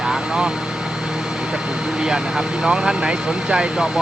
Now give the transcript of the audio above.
ยางเนาะ หรือจะปลูกทุเรียนนะครับพี่น้องท่านไหนสนใจเจาะบ่อ